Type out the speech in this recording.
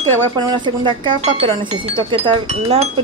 Le voy a poner una segunda capa, pero necesito quitar la